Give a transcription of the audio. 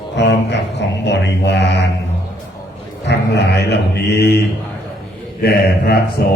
พร้อมกับของบริวาร ทั้งหลายเหล่านี้ แด่พระสงฆ์